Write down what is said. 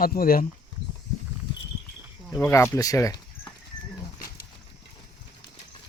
आतमध्ये आण. हे बघा आपल्या शेळ्या.